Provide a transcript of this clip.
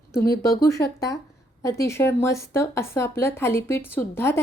तुम्ही बघू शकता, अतिशय मस्त असं आपलं थालीपीठसुद्धा.